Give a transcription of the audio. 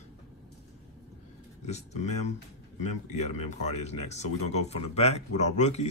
This the mem? Yeah, the mem card is next. So we're going to go from the back with our rookies.